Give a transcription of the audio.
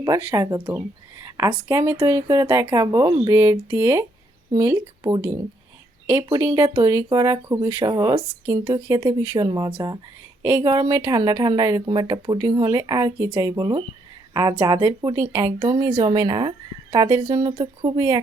একবার স্বাগতম। আজকে আমি তৈরি করে দেখাবো ব্রেড দিয়ে মিল্ক পুডিং। এই পুডিংটা তৈরি করা খুবই সহজ, কিন্তু খেতে ভীষণ মজা। এই গরমে ঠান্ডা ঠান্ডা এরকম একটা পুডিং হলে আর কি চাই বলুন। আর যাদের পুডিং একদমই জমে না তাদের জন্য তো খুবই।